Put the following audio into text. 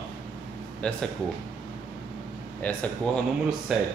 Essa cor. Essa cor é o número 7.